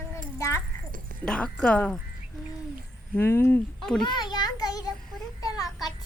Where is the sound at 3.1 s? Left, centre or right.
Left.